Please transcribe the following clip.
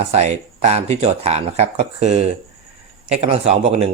ใส่ตามที่โจทย์ถามนะครับ ก็คือ x กำลัง2บวก1